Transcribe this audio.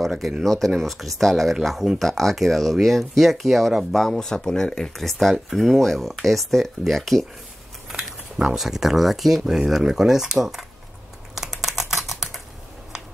Ahora que no tenemos cristal, a ver, la junta ha quedado bien. Y aquí ahora vamos a poner el cristal nuevo, este de aquí. Vamos a quitarlo de aquí, voy a ayudarme con esto.